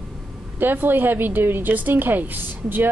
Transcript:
Definitely heavy duty, just in case.